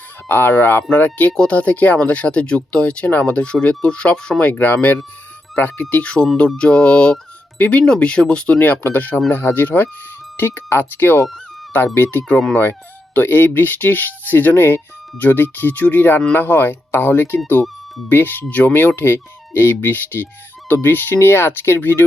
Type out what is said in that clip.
আর আপনারা কে কোথা থেকে আমাদের সাথে যুক্ত হয়েছেন, আমাদের শরীয়তপুর সব সময় গ্রামের প্রাকৃতিক সৌন্দর্য বিভিন্ন বিষয়বস্তু নিয়ে আপনাদের সামনে হাজির হয়, ঠিক আজকেও তার ব্যতিক্রম নয়। তো এই বৃষ্টির সিজনে যদি খিচুড়ি রান্না হয় তাহলে কিন্তু বেশ জমে ওঠে এই বৃষ্টি। তো বৃষ্টি নিয়ে আজকের ভিডিও।